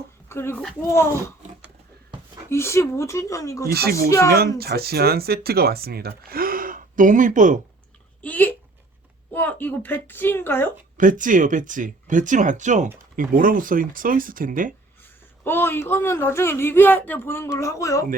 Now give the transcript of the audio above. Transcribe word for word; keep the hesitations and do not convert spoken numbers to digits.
그리고 우와, 이십오 주년 이거 이십오 주년 자시안 세트가 왔습니다. 너무 이뻐요. 이게 와, 이거 배지인가요? 배지예요, 배지. 배지 맞죠? 이거 뭐라고 써, 있, 써 있을 텐데? 어, 이거는 나중에 리뷰할 때 보는 걸로 하고요. 네.